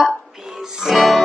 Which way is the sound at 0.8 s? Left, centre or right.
Centre.